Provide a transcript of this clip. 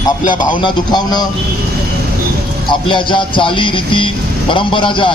आपल्या भावना दुखावणं, आपल्या ज्या चाली रीती परंपरा ज्या.